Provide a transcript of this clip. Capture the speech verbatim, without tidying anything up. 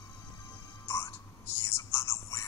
But he is unaware.